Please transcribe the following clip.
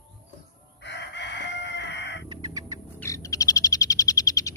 (no speech)